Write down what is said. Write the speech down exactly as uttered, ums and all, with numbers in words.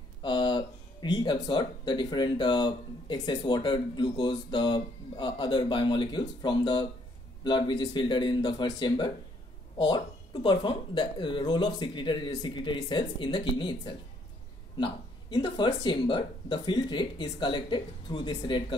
Uh, reabsorb the different uh, excess water, glucose, the uh, other biomolecules from the blood which is filtered in the first chamber, or to perform the uh, role of secretory, secretory cells in the kidney itself. Now, in the first chamber, the filtrate is collected through this red color.